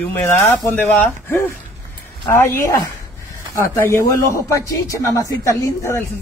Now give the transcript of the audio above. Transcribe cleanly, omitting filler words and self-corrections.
Humedad, ¿por dónde va? Ay, hija. Hasta llevo el ojo pachiche, mamacita linda del